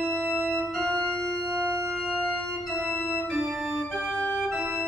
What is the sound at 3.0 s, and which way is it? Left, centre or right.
Organ, left.